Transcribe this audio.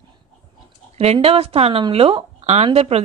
రెండవ స్థానంలో ఆంధ్రప్రదేశ్.